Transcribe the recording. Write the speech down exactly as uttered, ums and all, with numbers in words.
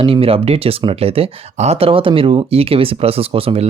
మీరు అప్డేట్ చేసుకున్నట్లయితే ఆ తర్వాత మీరు ఈకేవైసీ ప్రాసెస్ కోసం వెళ్ళ.